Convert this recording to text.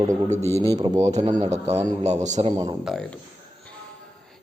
കൂടി ദീനീ പ്രബോധനം നടത്താനുള്ള അവസരമാണ് ഉണ്ടായത്.